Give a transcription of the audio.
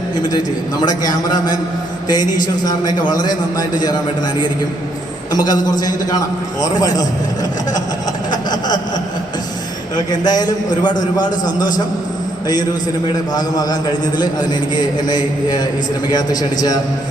Imitate ചെയ്യും. നമ്മുടെ cameraman Theni Eswar സാറിനെയൊക്കെ വളരെ നന്നായിട്ട് ജയറാമേട്ടൻ അനുകരിക്കും. നമുക്കത് കുറച്ച് കഴിഞ്ഞിട്ട് കാണാം. ഉറപ്പായിട്ടും. ഓക്കെ, എന്തായാലും ഒരുപാട് ഒരുപാട് സന്തോഷം ഈ ഒരു സിനിമയുടെ ഭാഗമാകാൻ കഴിഞ്ഞതിൽ. അതിനെനിക്ക് എന്നെ ഈ സിനിമയ്ക്കകത്ത് ക്ഷണിച്ച